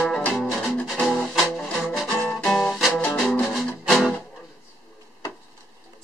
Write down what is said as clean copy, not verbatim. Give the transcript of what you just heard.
Hornets were.